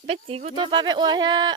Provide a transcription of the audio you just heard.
Peb txiv kuj tuaj pab peb ua thiab.